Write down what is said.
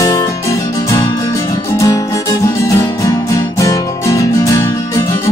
(no speech)